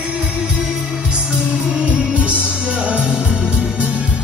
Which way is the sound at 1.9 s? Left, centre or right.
Right.